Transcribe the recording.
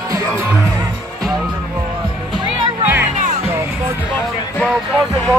We are rolling out. Bro, fucking.